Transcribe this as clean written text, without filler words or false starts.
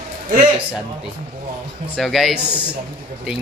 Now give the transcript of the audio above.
Negosyante. So guys,